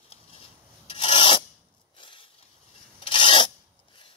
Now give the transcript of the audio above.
(no speech)